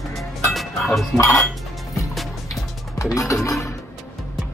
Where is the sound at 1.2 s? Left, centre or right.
Left.